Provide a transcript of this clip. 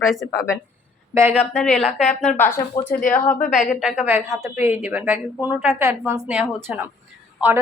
প্রাইসে পাবেন। ব্যাগ আপনার এলাকায় আপনার বাসায় পৌঁছে দেওয়া হবে। ব্যাগের টাকা ব্যাগ হাতে পেয়েই দেবেন। ব্যাগের কোনো টাকা অ্যাডভান্স নেওয়া হচ্ছে না। অর্ডার।